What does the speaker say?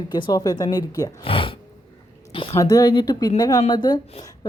ഇരിക്കുക, സോഫയിൽ തന്നെ ഇരിക്കുക. അത് കഴിഞ്ഞിട്ട് പിന്നെ കാണുന്നത്.